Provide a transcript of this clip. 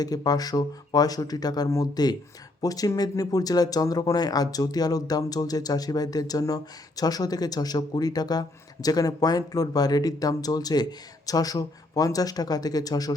থেকে 565 টাকার মধ্যে। পশ্চিম মেদিনীপুর জেলার চন্দ্রকোনায় আজ জ্যোতি আলুর দাম চলছে চাষি ভাইদের জন্য 600 থেকে 620 টাকা, যেখানে পয়েন্ট লোড বা রেডির দাম চলছে 650 টাকা থেকে 600।